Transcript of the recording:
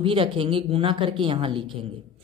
भी रखेंगे, गुना करके यहाँ लिखेंगे।